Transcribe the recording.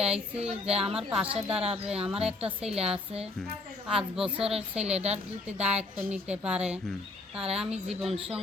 চাইছি যে আমার পাশে দাঁড়াবে। আমার একটা ছেলে আছে, 5 বছরের ছেলেটার যদি দায়িত্ব নিতে পারে, তারে আমি জীবন।